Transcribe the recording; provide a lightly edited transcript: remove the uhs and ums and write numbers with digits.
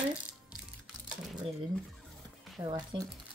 The lid. So I think